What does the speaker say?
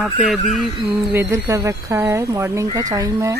यहाँ पे अभी वेदर कर रखा है, मॉर्निंग का टाइम है।